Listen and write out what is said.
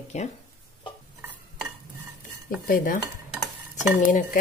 ഇപ്പം ഇതാ ചെമ്മീനൊക്കെ.